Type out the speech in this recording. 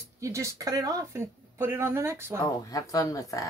You just cut it off and put it on the next one. Oh, have fun with that.